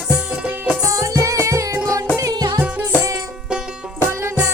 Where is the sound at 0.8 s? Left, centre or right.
Right.